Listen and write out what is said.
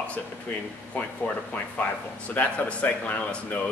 It between 0.4 to 0.5 volts. So that's how the psychoanalyst knows.